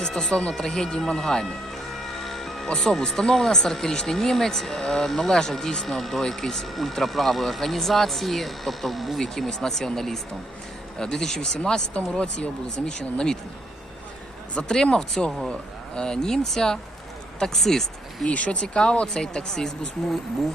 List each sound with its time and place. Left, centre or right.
0.1 s speech: centre
2.2 s music: centre
2.7 s speech: centre
11.9 s speech: left
12.8 s speech: centre
14.6 s speech: left
15.2 s speech: centre
18.3 s speech: left; by 19.9 s centre